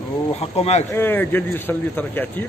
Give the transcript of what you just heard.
وحقه معاك. إيه، قال لي صليت ركعتين.